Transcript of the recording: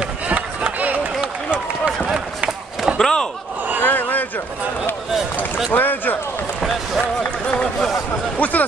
Bravo! Ej, leđa! Leđa! Pusti da.